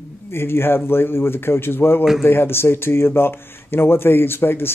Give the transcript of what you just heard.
have you had lately with the coaches? What have they had to say to you about, you know, what they expect to